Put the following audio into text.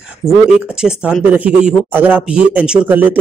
वो एक अच्छे स्थान पर रखी गई हो। अगर आप ये इंश्योर कर लेते